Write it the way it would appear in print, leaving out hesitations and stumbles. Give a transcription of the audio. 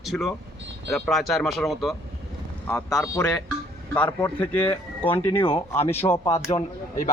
ছিল এটা প্রায় 4 মাসের মতো। আর তারপর থেকে কন্টিনিউ আমি সহ 5 জন এই।